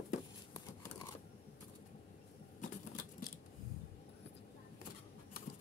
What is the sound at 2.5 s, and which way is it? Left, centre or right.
Vehicle, left.